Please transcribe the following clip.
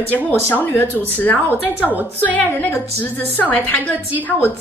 结婚，我小女儿主持，然后我再叫我最爱的那个侄子上来弹个吉他，我。